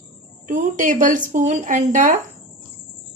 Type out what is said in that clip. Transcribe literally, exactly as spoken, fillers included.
To table spoon अंडा।